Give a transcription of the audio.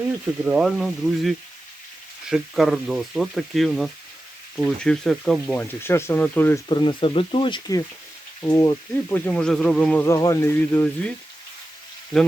Яєчок реально, друзі, шикардос. От такий у нас получився кабанчик. Зараз Анатолійович принесе биточки. От, і потім вже зробимо загальний відеозвіт. Для